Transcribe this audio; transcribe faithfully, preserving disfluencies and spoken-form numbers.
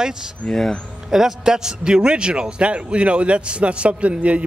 Lights. Yeah. And that's that's the originals. That, you know, that's not something you